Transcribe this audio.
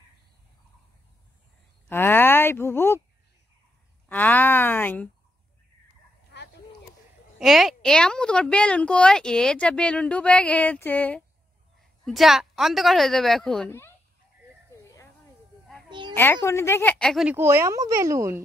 I ভুবু I, এ এ আম্মু তোমার balloon কই? এ যা বেলুন ডুবে গেছে, যা অন্ধকার হয়ে যাবে এখন। এখনই দেখে এখনই কই আম্মু বেলুন?